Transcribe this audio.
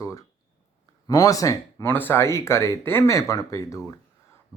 મોસે મુણસાઈ કરે તેમે પણ પઈ ધૂળ.